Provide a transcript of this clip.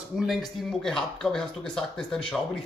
Unlängst irgendwo gehabt, glaube ich, hast du gesagt, da ist deine Schraube nicht